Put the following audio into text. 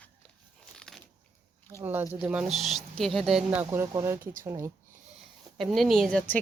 আল্লাহ যদি মানুষকে হেদায়েত না করে করার কিছু নাই। এমনি নিয়ে যাচ্ছে।